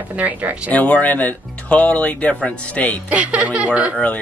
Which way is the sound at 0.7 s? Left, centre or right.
Left.